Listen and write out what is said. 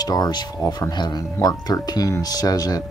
Stars fall from heaven. Mark 13 says it.